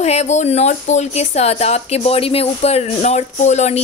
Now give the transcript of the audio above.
है वो north pole के साथ, आपके बॉडी में ऊपर नॉर्थ पोल और